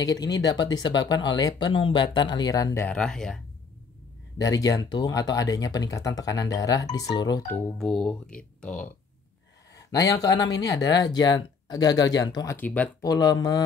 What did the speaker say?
Penyakit ini dapat disebabkan oleh penumbatan aliran darah ya dari jantung atau adanya peningkatan tekanan darah di seluruh tubuh gitu. Nah, yang keenam ini ada gagal jantung akibat volume